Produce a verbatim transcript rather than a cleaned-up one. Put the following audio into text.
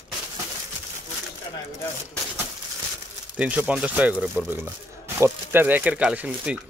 তিনশো পঞ্চাশ টাকা করে পড়বে এগুলো। প্রত্যেকটা র্যাকের কালেকশন কিন্তু।